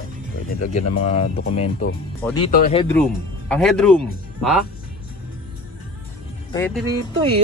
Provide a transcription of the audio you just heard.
Pwede lagyan ng mga dokumento. O dito, headroom. Ang headroom, ha? Pwede rito eh.